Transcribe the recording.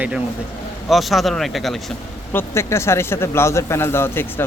এটার মধ্যে অসাধারণ একটা কালেকশন। প্রত্যেকটা শাড়ির সাথে ব্লাউজের প্যানেল দেওয়া আছে এক্সট্রা।